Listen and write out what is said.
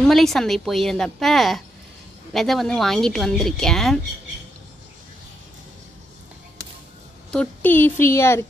பொன்மலை சந்தை போயிருந்தப்ப விதை வந்து வாங்கிட்டு வந்திருக்கேன். தொட்டி ஃப்ரீயாக இருக்குது.